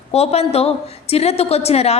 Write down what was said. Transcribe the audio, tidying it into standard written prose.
కోపంతో చిర్రెత్తుకొచ్చిన.